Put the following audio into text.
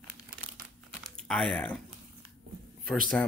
I am. First time.